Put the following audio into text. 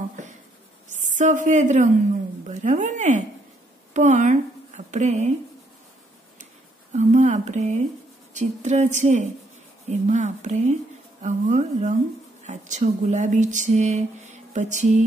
સફેદ રંગનું, બરાબર ને? પણ આપણે આમાં આપણે ચિત્ર છે એમાં આપણે આવો રંગ આછો ગુલાબી છે, પછી.